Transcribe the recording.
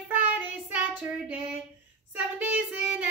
Friday, Saturday, 7 days in.